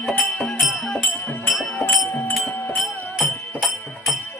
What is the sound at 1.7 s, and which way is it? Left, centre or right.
Music, left.